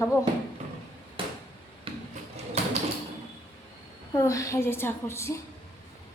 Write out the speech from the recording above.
খাবো। ও, এই যে চা করছি।